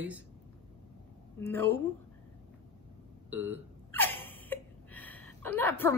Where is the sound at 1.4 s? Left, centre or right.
Centre.